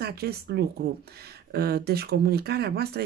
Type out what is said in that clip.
Acest lucru. Deci comunicarea voastră.